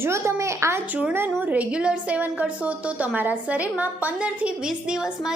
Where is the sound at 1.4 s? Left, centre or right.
Right.